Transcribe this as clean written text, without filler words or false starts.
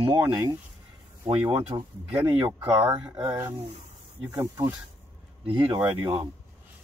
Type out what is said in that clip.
Morning, when you want to get in your car, you can put the heat already on.